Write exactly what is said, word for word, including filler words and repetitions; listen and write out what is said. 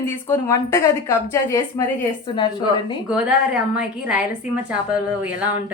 తీసుకొని వంటగది కబ్జా చేసి మరీ చేస్తున్నారు చూడండి. గోదావరి అమ్మాయికి రాయలసీమ చేపలు ఎలా ఉంటాయి?